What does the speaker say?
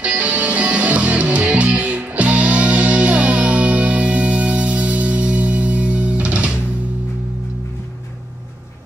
(no speech)